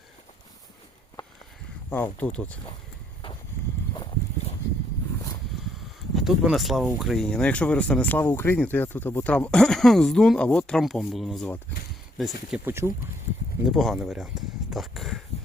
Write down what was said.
А, тут от. А тут мене слава Україні. Ну, якщо виросте не слава Україні, то я тут або Здун, або Трампон буду називати. Десь я таке почув. Непоганий варіант. Так.